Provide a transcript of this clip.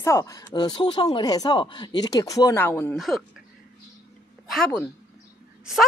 소성을 해서 이렇게 구워 나온 흙 화분.